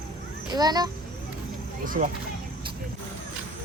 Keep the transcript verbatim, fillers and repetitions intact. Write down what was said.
ഇവാനോ?